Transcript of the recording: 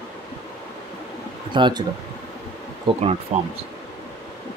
Attached coconut farms.